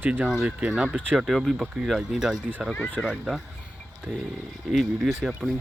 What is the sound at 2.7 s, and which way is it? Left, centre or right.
Speech, left.